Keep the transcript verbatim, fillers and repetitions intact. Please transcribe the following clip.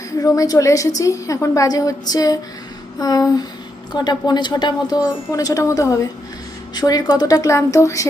রুমে চলে এসেছি, এখন বাজে হচ্ছে কটা, পৌনে ছটা মতো, পৌনে ছটা মতো হবে। শরীর কতটা ক্লান্ত।